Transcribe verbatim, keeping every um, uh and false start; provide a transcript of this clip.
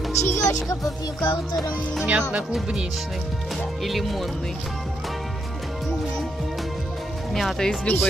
Чаечка попью, которым Мятно-клубничный и лимонный. Мята из любой.